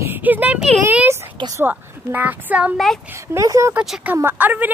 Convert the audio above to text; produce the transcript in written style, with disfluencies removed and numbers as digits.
His name is, guess what? Maximax. Make sure you go check out my other video.